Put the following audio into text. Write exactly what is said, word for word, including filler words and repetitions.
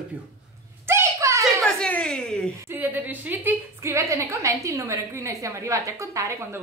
Più. cinque! cinque sì! Se siete riusciti, scrivete nei commenti il numero in cui noi siamo arrivati a contare quando